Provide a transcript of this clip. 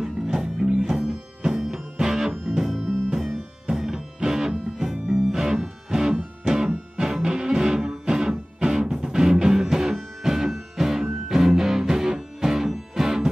(no speech)